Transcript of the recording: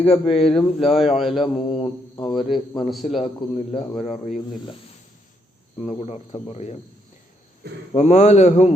പേരും ലാ യഅലമൂൻ, അവർ മനസ്സിലാക്കുന്നില്ല, അവരറിയുന്നില്ല എന്നുകൂടെ അർത്ഥം പറയാം. വമാലഹും.